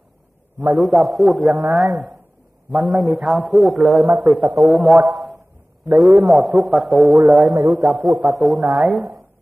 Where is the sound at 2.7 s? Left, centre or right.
Centre.